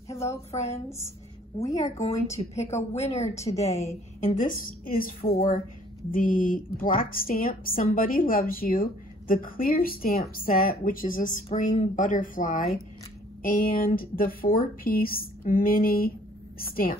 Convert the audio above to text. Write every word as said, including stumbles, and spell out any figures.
Hello friends, we are going to pick a winner today, and this is for the block stamp Somebody Loves You, the clear stamp set, which is a spring butterfly, and the four-piece mini stamp.